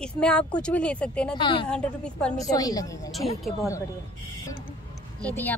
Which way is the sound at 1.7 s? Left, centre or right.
Centre.